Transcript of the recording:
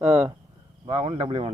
బాగుంటే డబ్బులు ఇవ్వండి.